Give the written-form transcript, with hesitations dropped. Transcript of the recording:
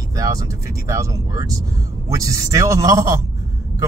1,000 to 50,000 words, which is still long.